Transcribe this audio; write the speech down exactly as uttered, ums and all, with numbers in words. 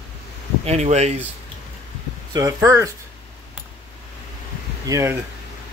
Anyways, so at first, you know,